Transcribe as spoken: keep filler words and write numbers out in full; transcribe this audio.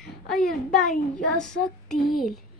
Hayır, ben yasak değil.